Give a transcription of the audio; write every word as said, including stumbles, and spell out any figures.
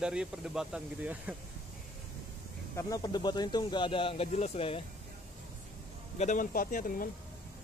Dari perdebatan gitu ya. Karena perdebatan itu nggak ada, nggak jelas lah ya, nggak ada manfaatnya teman-teman.